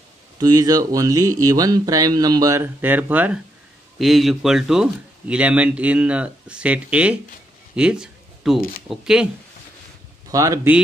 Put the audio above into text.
2 is a only even prime number, therefore A is equal to element in set A is 2. Okay, for B.